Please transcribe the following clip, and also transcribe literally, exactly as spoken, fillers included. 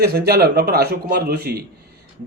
संचालक डॉक्टर अशोक कुमार जोशी.